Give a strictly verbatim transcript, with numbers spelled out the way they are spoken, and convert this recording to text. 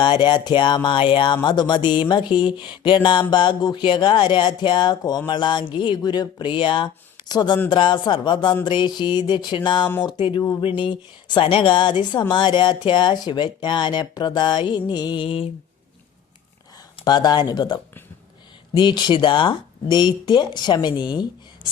ആരാധ്യ മായ മധുമതി മഹി ഗണാംബ ഗുഹ്യകാരാധ്യ കോമളാംഗി ഗുരുപ്രിയ സ്വതന്ത്ര സർവതന്ത്രേശി ദക്ഷിണാമൂർത്തിരൂപിണി സനകാദി സമാരാധ്യ ശിവജ്ഞാനപ്രദായിനി. പദാനുപദം. ദീക്ഷിത ദൈത്യശമനി.